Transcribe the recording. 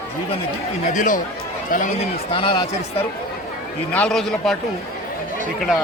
జీవనది. ఈ నదిలో చాలామంది స్నానాలు ఆచరిస్తారు. ఈ 4 రోజుల పాటు ఇక్కడ.